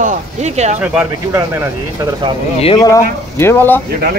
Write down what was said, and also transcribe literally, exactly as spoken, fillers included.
ये क्या? इसमें बारबेक्यू डाल देना जी सदर साहब। ये वाला, ये वाला। ये डालें।